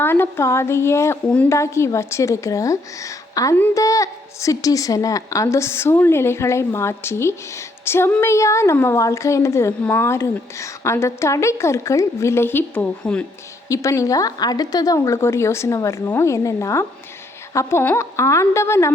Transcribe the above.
பாதையை உண்டாக்கி வச்சிருக்கிற அந்த சிட்டிசனை, அந்த சூழ்நிலைகளை மாற்றி செம்மையாக நம்ம வாழ்க்கை என்னது மாறும். அந்த தடை கற்கள் விலகி போகும். இப்போ நீங்கள் அடுத்தது உங்களுக்கு ஒரு யோசனை வரணும். என்னென்னா, அப்போ ஆண்டவர்.